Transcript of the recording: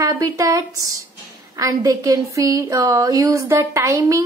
Habitats, and they can use the timing.